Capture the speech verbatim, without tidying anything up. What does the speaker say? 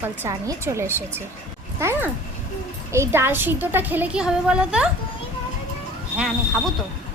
চা নিয়ে চলে এসেছে, তাই না? এই ডাল সিদ্ধটা খেলে কি হবে বলো তো? হ্যাঁ, আমি খাবো তো।